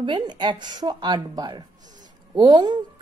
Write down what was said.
108 বার। ওং।